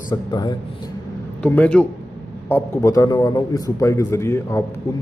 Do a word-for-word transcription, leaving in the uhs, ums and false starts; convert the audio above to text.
सकता है। तो मैं जो आपको बताने वाला हूँ इस उपाय के ज़रिए आप उन।